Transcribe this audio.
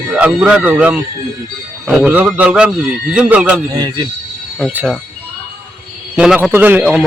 Angura Dalgram GP, Dalgram GP, হিজিম Dalgram GP. আচ্ছা, মনে কতজন এখন?